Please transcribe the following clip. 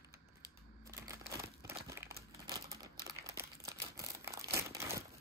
(no speech)